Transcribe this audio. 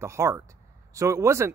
the heart. So it wasn't